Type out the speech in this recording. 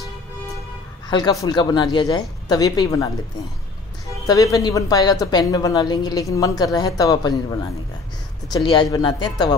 हल्का फुल्का बना लिया जाए, तवे पे ही बना लेते हैं। तवे पे नहीं बन पाएगा तो पैन में बना लेंगे, लेकिन मन कर रहा है तवा पनीर बनाने का, तो चलिए आज बनाते हैं तवा।